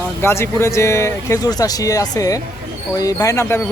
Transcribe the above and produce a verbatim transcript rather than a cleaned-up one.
গাজীপুরে যে খেজুর চাষি আছে, ওই ভাইয়ের নামটা আমি।